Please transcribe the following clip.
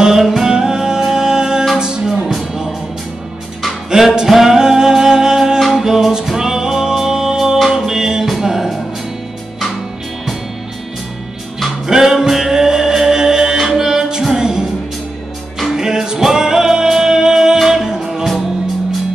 A night so long that time goes crawling by. The man a dream is wide and long.